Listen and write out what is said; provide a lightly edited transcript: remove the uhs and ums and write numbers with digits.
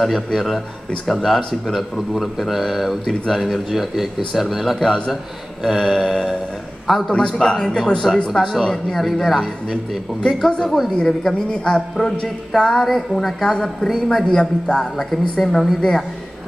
Per riscaldarsi, per produrre, per utilizzare l'energia che serve nella casa, automaticamente questo risparmio mi arriverà. Nel tempo. Che cosa vuol dire, Ricamini, progettare una casa prima di abitarla? Che mi sembra un'idea